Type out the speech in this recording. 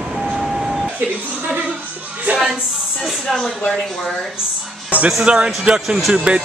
So I insisted on learning words. This is our introduction to